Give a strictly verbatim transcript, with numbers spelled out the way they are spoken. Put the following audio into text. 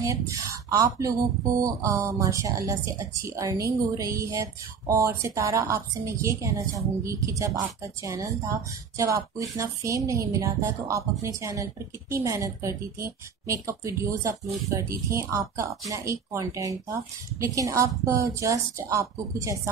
है। आप लोगों को माशाअल्लाह से अच्छी अर्निंग हो रही है। और सितारा, आपसे मैं ये कहना चाहूँगी कि जब आपका चैनल था, जब आपको इतना फेम नहीं मिला था, तो आप अपने चैनल पर कितनी मेहनत करती थी, makeup videos upload करती थी, आपका अपना एक कंटेंट था। लेकिन अब जस्ट आपको कुछ ऐसा।